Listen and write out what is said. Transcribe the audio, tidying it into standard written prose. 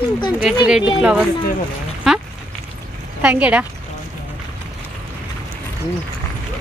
Red red flowers. తంగేడా?